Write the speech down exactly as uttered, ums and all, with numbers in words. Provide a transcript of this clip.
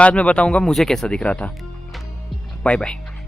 बाद में बताऊंगा मुझे कैसा दिख रहा था। Bye bye.